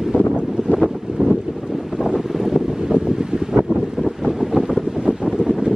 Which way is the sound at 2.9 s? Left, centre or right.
Right.